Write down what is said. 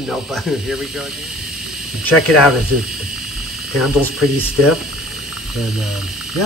No, but here we go again. Check it out. The handle's pretty stiff. And yeah.